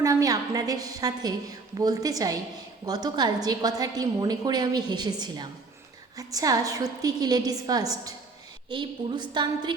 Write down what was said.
আমি আপনাদের সাথে বলতে চাই গতকাল যে কথাটি মনে করে আমি হেসেছিলাম। আচ্ছা, সত্যি কি লেডিস ফার্স্ট? এই পুরুষতান্ত্রিক।